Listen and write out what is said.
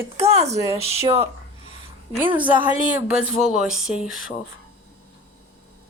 Підказує, що він взагалі без волосся йшов.